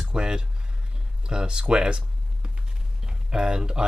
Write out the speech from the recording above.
Squared squares, and I